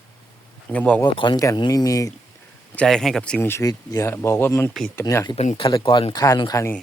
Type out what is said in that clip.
อย่าบอกว่าขอนแก่นไม่มี ใจให้กับสิ่งมีชีวิตอย่าบอกว่ามันผิดกับเนี่ยที่เป็นฆาตกรฆ่านู่นฆ่านี่